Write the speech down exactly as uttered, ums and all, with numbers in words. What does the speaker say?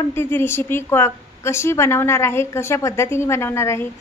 कोणती ती रेसिपी कशी बनवणार आहे, कशा पद्धतीने बनवणार आहे.